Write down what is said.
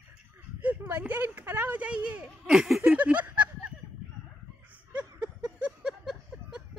मंजा खड़ा हो जाइए।